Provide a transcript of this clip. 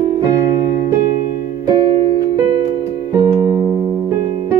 (no speech)